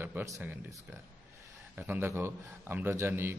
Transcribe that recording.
Per second square. এখন দেখো, আমরা জানি।